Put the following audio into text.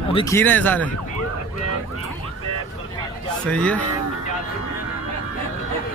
अभी खीरे हैं सारे, सही है।